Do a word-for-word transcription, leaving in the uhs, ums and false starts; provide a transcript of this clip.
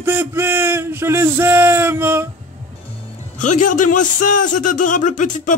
Bébés, je les aime. Regardez-moi ça, cette adorable petite papa.